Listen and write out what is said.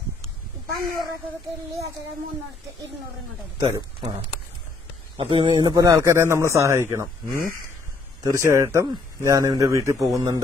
ഇപ്പൊ 500 രൂപ കിള്ളി അച്ഛൻ 300 200 ഇങ്ങോട്ട് തരും. ആ, അപ്പൊ ഇതിനെപ്പോലെ ആൾക്കാരെ നമ്മൾ സഹായിക്കണം. തീർച്ചയായിട്ടും ഞാൻ ഇവന്റെ വീട്ടിൽ പോകുന്നുണ്ട്.